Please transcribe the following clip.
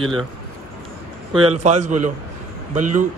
कोई अल्फाज बोलो। बल्लू।